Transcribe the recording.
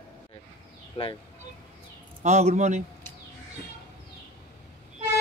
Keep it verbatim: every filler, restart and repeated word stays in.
Live. Good morning.